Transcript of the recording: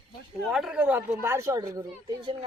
Order करू आपण, बाहेरची ऑर्डर करू, टेन्शन.